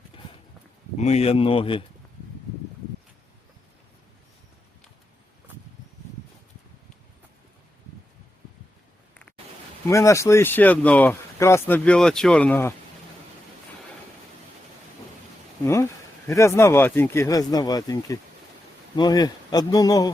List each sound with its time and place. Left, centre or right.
0.9 s speech: left
9.8 s speech: centre
15.6 s speech: centre